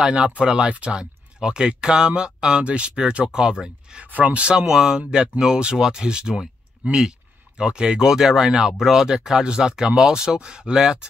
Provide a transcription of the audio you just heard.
Sign up for a lifetime. Okay, come under spiritual covering from someone that knows what he's doing. Me. Okay, go there right now, brothercarlos.com. Also, let